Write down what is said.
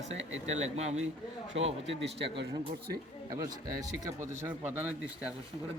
আছে, এটা লেখবো। আমি সভাপতির দৃষ্টি আকর্ষণ করছি এবং শিক্ষা প্রতিষ্ঠানের প্রধানের দৃষ্টি আকর্ষণ করে।